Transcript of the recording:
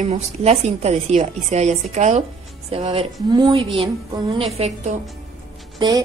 La cinta adhesiva y se haya secado, se va a ver muy bien con un efecto de